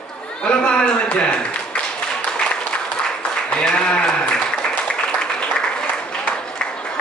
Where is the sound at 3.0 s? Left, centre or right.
Centre.